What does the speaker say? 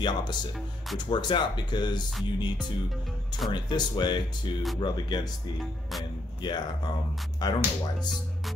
The opposite, which works out because you need to turn it this way to rub against the, and yeah, I don't know why it's.